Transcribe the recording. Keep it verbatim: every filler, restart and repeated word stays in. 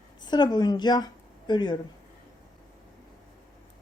Sıra boyunca örüyorum.